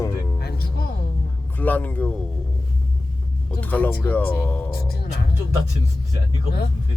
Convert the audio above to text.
안 죽어. 큰일 나는겨. 어떡하려고 그래. 죽지는 않아. 좀 다치는 게 아닌 것 같은데.